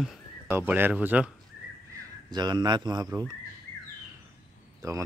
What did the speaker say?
ତ ବଳିଆର ଭୁଜ ଜଗନ୍ନାଥ ମହାପ୍ରଭୁ। ତ।